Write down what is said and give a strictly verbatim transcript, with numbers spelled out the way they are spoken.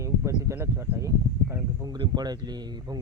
ઉપરથી તો નથી છાંટા, કારણ કે ભૂંગળી પડે એટલે.